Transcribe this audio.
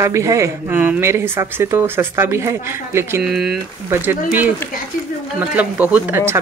भी है, मेरे हिसाब से तो सस्ता भी है, लेकिन बजट भी मतलब बहुत अच्छा।